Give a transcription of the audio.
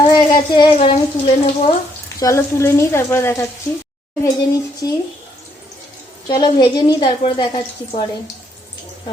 হয়ে গেছে, এবার আমি তুলে নেব। চলো তুলে নিই, তারপরে দেখাচ্ছি। ভেজে নিচ্ছি, চলো ভেজে নিই, তারপরে দেখাচ্ছি পরে।